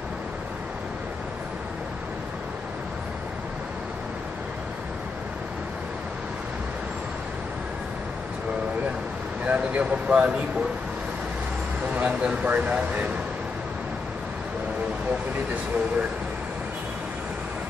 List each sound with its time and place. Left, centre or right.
9.4 s speech: right
11.9 s speech: centre